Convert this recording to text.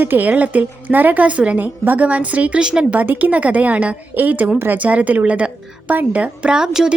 കേരളത്തിൽ നരകാസുരനെ ഭഗവാൻ ശ്രീകൃഷ്ണൻ വധിക്കുന്ന കഥയാണ് ഏറ്റവും പ്രചാരത്തിലുള്ളത്. പണ്ട് പ്രാഗ്ജ്യോതിഷ.